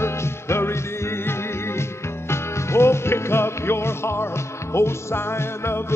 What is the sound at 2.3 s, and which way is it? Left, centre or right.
Music, left.